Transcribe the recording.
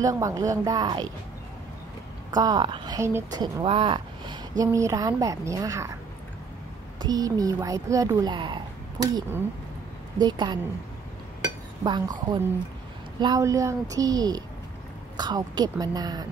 เรื่องบางเรื่องได้ ก็ให้นึกถึงว่า ยังมีร้านแบบนี้ค่ะ ที่มีไว้เพื่อดูแลผู้หญิง ด้วยกัน บางคน เล่าเรื่องที่ เขาเก็บมานาน